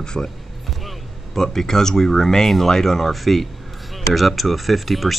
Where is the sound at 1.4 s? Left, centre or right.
Centre.